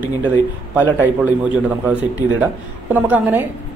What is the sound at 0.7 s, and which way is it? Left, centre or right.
A man's voice, centre.